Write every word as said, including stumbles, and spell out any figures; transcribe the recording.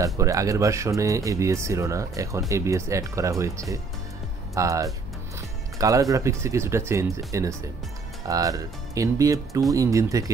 তারপরে আগের ভার্সনে এবিএস ছিল না, এখন এবিএস অ্যাড করা হয়েছে। আর কালার গ্রাফিক্সে কিছুটা চেঞ্জ এনেছে। আর NVF two engine থেকে।